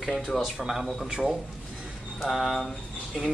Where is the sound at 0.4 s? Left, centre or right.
Centre.